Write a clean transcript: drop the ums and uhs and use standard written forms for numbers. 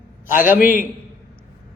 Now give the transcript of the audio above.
আগামী।